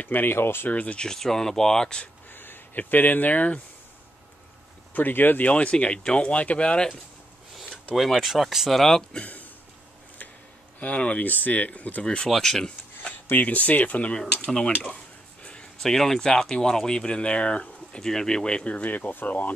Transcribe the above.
Many holsters that just thrown in a box. It fit in there pretty good. The only thing I don't like about it, the way my truck's set up, I don't know if you can see it with the reflection, but you can see it from the mirror, from the window. So you don't exactly want to leave it in there if you're going to be away from your vehicle for a long